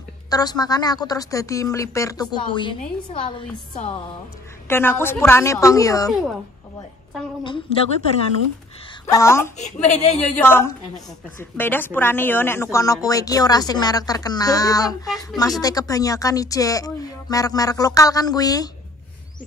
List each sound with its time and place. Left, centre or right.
0.3 s a woman's voice: centre
4.6 s a woman's voice: centre
7.7 s a woman's voice: centre
9.0 s a woman's voice: centre
9.6 s a woman's voice: left
10.4 s a woman's voice: centre